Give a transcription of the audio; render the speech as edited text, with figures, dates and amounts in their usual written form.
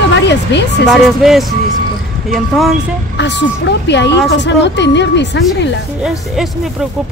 Varias veces. Varias veces, dice, pues. Y entonces... A su propia hija, o sea, no tener ni sangre en la... Sí, eso me preocupa.